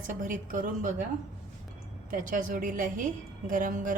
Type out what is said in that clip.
असं भरीत करून बघा. त्याच्या जोडीलाही गरम गरम.